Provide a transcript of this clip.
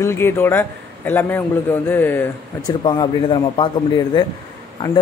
கேட்டோட எல்லாமே உங்களுக்கு வந்து வச்சுருப்பாங்க அப்படின்றத நம்ம பார்க்க முடியுது. அண்டர்.